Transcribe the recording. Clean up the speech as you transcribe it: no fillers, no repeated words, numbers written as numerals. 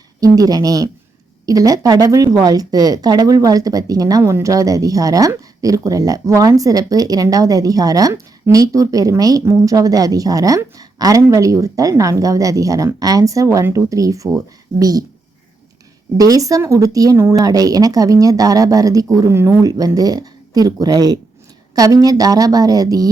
இந்திரனே. இதில் கடவுள் வாழ்த்து. கடவுள் வாழ்த்து பார்த்தீங்கன்னா ஒன்றாவது அதிகாரம் திருக்குறளில். வான் சிறப்பு இரண்டாவது அதிகாரம், நீத்தூர் பெருமை மூன்றாவது அதிகாரம், அறன் வலியுறுத்தல் நான்காவது அதிகாரம். Answer 1 2 3 4 B. தேசம் உடுத்திய நூலாடை என கவிஞர் தாராபாரதி கூறும் நூல் வந்து திருக்குறள். கவிஞர் தாராபாரதி.